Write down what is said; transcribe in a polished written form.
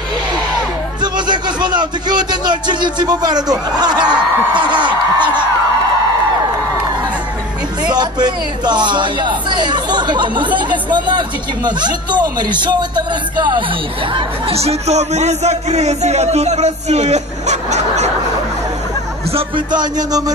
Це музей космонавтики, 1-0, Чернівці попереду. Ха-ха! Запитання. Що я? Слухайте, музей космонавтики в нас в Житомирі, що ви там розказуєте? В Житомирі закритий, а тут працює. Запитання номер.